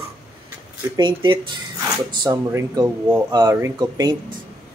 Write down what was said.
Repaint it, put some wrinkle paint.